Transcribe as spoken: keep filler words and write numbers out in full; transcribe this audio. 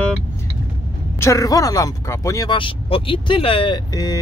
Czerwona lampka, ponieważ o i tyle.